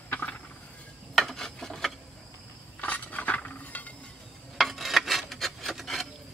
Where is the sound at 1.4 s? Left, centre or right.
Centre.